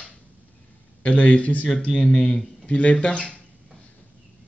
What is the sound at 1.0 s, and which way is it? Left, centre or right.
Speech, left.